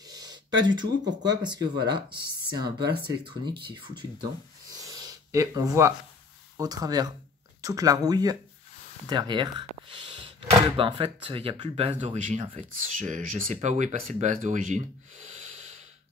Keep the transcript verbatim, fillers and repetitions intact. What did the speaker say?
Pas du tout, pourquoi? Parce que voilà, c'est un ballast électronique qui est foutu dedans. Et on voit au travers toute la rouille derrière que bah, en fait, il n'y a plus de ballast d'origine en fait. Je, je sais pas où est passé le ballast d'origine.